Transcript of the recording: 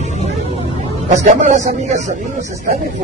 Las cámaras, amigas, amigos, están enfocadas.